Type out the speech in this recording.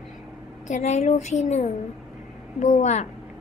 จะได้รูปที่ 1 บวก